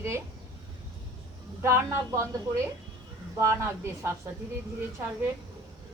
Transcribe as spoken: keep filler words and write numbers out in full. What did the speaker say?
ডান নাক বন্ধ করে বাঁ নাক দিয়ে শ্বাসটা ধীরে ধীরে ছাড়বেন।